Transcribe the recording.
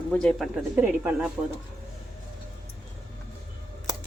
பூஜை பண்ணுறதுக்கு ரெடி பண்ணால் போதும்.